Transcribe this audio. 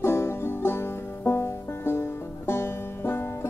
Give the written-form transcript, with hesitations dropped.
(no speech)